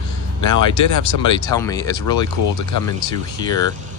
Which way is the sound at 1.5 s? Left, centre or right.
Centre.